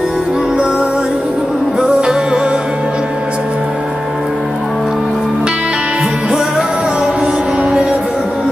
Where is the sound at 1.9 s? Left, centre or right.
Centre.